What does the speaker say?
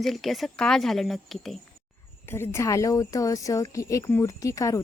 की असं का झालं नक्की ते. तर झालं होतं असं की एक मूर्तिकार होता.